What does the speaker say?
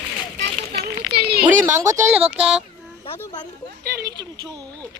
나도 망고 젤리. 우리 망고 젤리 먹자. 나도 망고 젤리 좀 줘.